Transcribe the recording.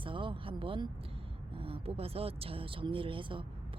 한번 뽑아서 정리를 해서.